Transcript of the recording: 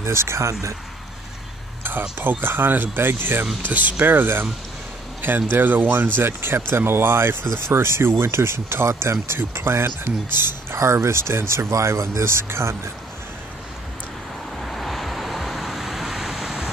This continent. Pocahontas begged him to spare them, and they're the ones that kept them alive for the first few winters and taught them to plant and harvest and survive on this continent.